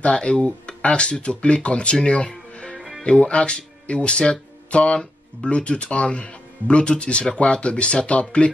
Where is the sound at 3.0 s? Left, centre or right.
Left.